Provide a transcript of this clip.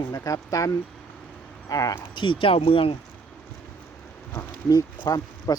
นะครับ ตาม ที่เจ้าเมือง มีความประ